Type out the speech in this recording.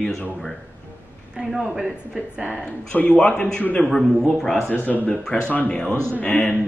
Video's over. I know, but it's a bit sad. So you walked them through the removal process of the press-on nails, and